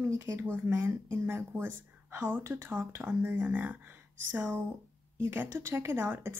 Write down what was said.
Communicate with Men in my course, How to Talk to a Millionaire. So you get to check it out. It's